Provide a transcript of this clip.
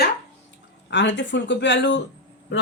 আর হচ্ছে ফুলকপি আলু।